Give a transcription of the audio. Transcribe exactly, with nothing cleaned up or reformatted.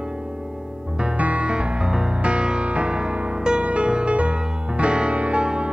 (no speech)